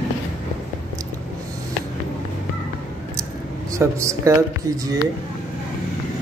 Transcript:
Subscribe कीजिए।